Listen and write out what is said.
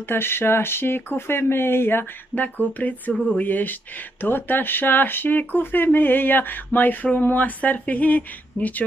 Tot așa și cu femeia, dacă o prețuiești, tot așa și cu femeia, mai frumoasă ar fi, nicio.